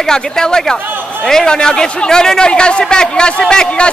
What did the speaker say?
Out. Get that leg out. There you go. Now get your, no, no, no. You gotta sit back. You gotta sit back. You gotta.